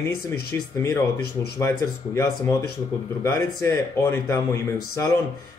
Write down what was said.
Nisam iz čista mira otišla u Švajcarsku, ja sam otišla kod drugarice, oni tamo imaju salon.